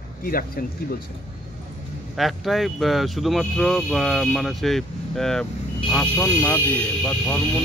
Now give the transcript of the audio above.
কি রাখছেন, কি বলছেন? একটাই শুধুমাত্র মানে সেই ভাষণ না দিয়ে বা ধর্ম।